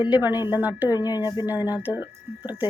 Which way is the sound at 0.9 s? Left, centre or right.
Centre.